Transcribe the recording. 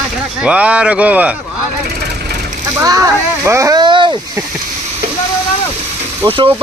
વાહ રઘો વાહ. ભાઈ. ઓછો.